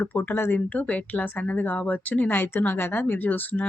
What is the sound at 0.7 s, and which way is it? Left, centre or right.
Speech, left.